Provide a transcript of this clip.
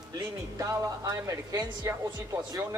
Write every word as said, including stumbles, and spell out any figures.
Limitada a emergencias o situaciones.